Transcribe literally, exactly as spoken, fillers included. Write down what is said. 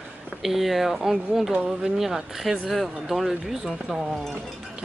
Et euh, en gros, on doit revenir à treize heures dans le bus, donc dans